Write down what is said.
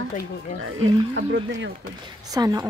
Sa US. Abroad na yun. Sana.